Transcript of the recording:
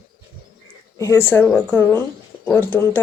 हे सर्व करून वरतून.